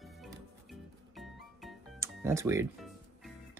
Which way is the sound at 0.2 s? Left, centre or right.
Centre.